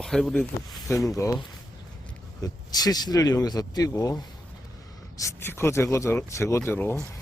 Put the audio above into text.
하이브리드 되는 거 그 치실을 이용해서 띄고 스티커 제거제로.